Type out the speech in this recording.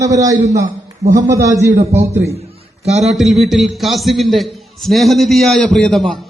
ായിരുന്ന മുഹമ്മദ് ഹാജിയുടെ പൗത്രി, കാരാട്ടിൽ വീട്ടിൽ കാസിമിന്റെ സ്നേഹനിധിയായ പ്രിയതമ.